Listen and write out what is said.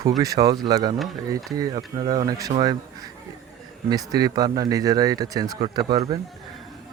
খুবই সহজ লাগানো। এইটি আপনারা অনেক সময় মিস্ত্রি পান না, নিজেরাই এটা চেঞ্জ করতে পারবেন।